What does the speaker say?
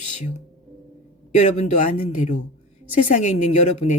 여러분도 아는 대로 세상에 있는 여러분의